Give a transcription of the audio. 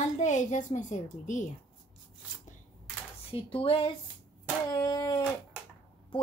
¿Cuál de ellas me serviría? Si tú ves,